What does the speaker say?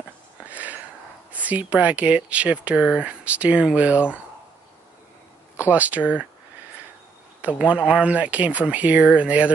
Seat bracket, shifter, steering wheel, cluster, the one arm that came from here and the other